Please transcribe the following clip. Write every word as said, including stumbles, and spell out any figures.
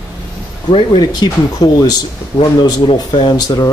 Great way to keep them cool is run those little fans that are